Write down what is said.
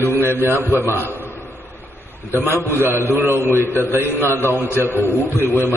လူငယ်များဖွဲ့မှ ဓမ္မပူဇာလူတော်ငွေ 150,000 ကျပ်ကို ဦးဖေဝင်း။